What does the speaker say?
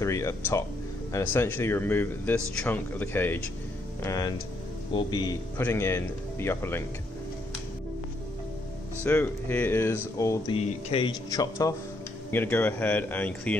Three at top, and essentially remove this chunk of the cage, and we'll be putting in the upper link. So here is all the cage chopped off. I'm going to go ahead and clean